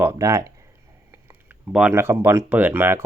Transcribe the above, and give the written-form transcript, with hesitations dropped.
อบได้ บอลนะครับบอลเปิดมา